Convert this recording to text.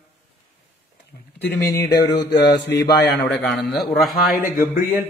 തിരുമേനിയുടെ ഒരു സ്ലീബായാണ് ഇവിടെ കാണുന്നത്. ഉറഹായിലെ ഗബ്രിയേൽ